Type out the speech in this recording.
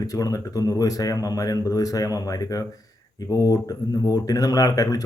വിളിച്ച് കൊണ്ടുവന്നിട്ട് 90 വയസ്സായ അമ്മമാർ, 80 വയസ്സായ അമ്മമാരൊക്കെ ഇപ്പോൾ വോട്ടിന് നമ്മൾ ആൾക്കാർ വിളിച്ച്.